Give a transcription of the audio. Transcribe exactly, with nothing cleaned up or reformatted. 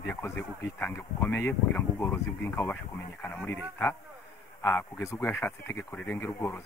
Yakoze ubwitange bukomeye kugira ngo ubworozi bw'inka bubashe kumenyekana muri leta, ah, kugeza ubwo yashatse itegeko rirengera ubworozi.